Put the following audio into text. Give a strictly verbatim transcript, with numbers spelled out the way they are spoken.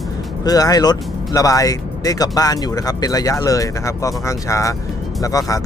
เพื่อให้รถระบายได้กลับบ้านอยู่นะครับ เป็นระยะเลยนะครับ ก็ค่อนข้างช้า แล้วก็ขา